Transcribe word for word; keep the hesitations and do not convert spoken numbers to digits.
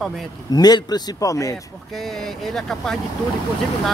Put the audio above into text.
Nele principalmente. É, porque ele é capaz de tudo, inclusive nada.